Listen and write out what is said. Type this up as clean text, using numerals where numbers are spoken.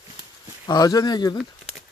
Ağaca niye girdin?